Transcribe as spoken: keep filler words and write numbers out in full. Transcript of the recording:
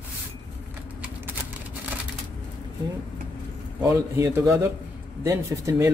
Okay, all here together. Then fifteen mil.